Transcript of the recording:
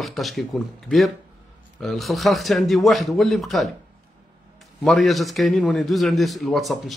لحقاش كيكون كبير. الخلخال أختي عندي واحد هو اللي بقى لي. مارياجات كاينين وأنا يدوز عندي الواتساب.